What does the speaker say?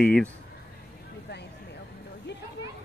Leaves. Be funny if somebody opened the door. Get your.